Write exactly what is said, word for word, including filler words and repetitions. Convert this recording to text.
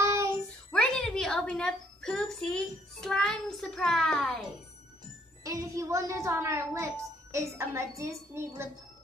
We're going to be opening up Poopsie Slime Surprise. And if you wonder's on our lips, is a Disney lip.